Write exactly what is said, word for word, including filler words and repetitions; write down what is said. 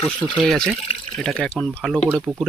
প্রস্তুত হয়ে গেছে। এটাকে এখন ভালো করে পুকুরে।